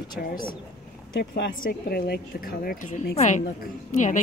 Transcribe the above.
Jars. They're plastic, but I like the color because it makes them look Yeah, they